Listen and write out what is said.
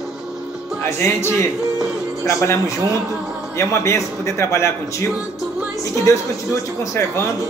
A gente trabalhamos junto e é uma bênção poder trabalhar contigo. E que Deus continue te conservando.